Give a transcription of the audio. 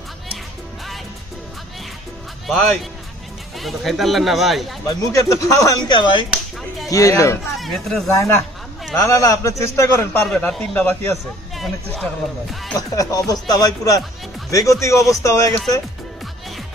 ভাই আপনি তো খাইতে পারলেন না ভাই। ভাই মুখে তো ফালান কে ভাই? কি হইলো? ভেতরে যায় না। না না না, আপনি চেষ্টা করেন, পারবেন। আর তিনটা বাকি আছে। অনেক চেষ্টা করলাম ভাই। অবস্থা ভাই পুরা বেগতিক অবস্থা হয়ে গেছে।